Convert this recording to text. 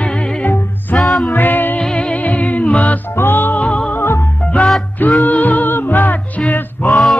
Some rain must fall, but too much is pouring.